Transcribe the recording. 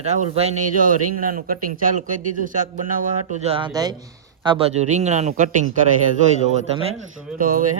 રાહુલભાઈ ને જો રીંગણાનું કટિંગ ચાલુ કરી દીધું શાક બનાવવા હાટું. જો આ થાય આ બાજુ રીંગણાનું કટિંગ કરે છે, જોઈ જોવો તમે. તો હવે.